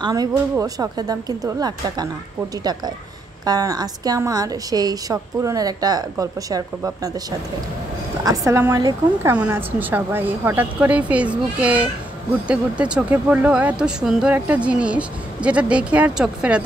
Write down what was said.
আমি বলবো শখের দাম কিন্তু লাখ টাকা না, কোটি টাকায়। কারণ আজকে আমার সেই শখ পূরণের একটা গল্প শেয়ার করবো আপনাদের সাথে। আসসালামু আলাইকুম, কেমন আছেন সবাই? হঠাৎ করে ফেসবুকে ঘুরতে ঘুরতে চোখে পড়লো এত সুন্দর একটা জিনিস, যেটা দেখে আর চোখ ফেরাতে